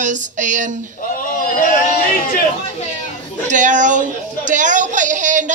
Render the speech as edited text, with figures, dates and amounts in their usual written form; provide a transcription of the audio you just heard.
Is Ian. Daryl. Daryl, put your hand